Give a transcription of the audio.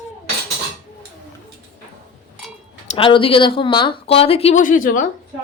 আর ওদিকে দেখো মা কড়াতে কি বসিয়েছো মা?